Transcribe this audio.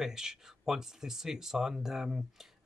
Fish wants the suits on.